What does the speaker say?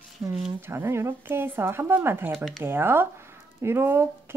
저는 이렇게 해서 한 번만 더 해볼게요. 이렇게.